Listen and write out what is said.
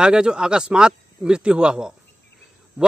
गया जो अकस्मात मृत्यु हुआ हो।